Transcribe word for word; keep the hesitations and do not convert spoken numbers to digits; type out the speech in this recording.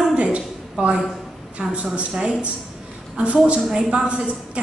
Surrounded by council estates. Unfortunately, Bath is